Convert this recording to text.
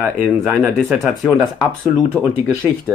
In seiner Dissertation Das Absolute und die Geschichte.